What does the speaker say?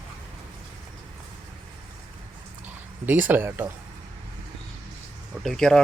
ഡീസലാണ് കേട്ടോ. ഒട്ടുമിക്ക.